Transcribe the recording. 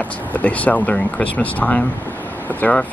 That they sell during Christmas time, but there are a